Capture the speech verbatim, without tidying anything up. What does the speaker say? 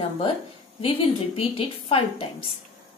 Number, we will repeat it five times.